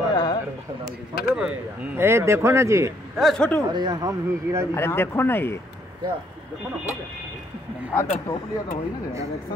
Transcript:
ए देखो ना जी। ए छोटू, अरे हम ही हीरा जी। अरे देखो ना ये क्या देखो ना, हो गया। हाँ तो तोप लिया तो हो ही ना गया।